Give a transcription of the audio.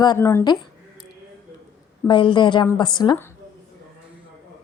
నుండి బయలుదేరాం బస్సులో.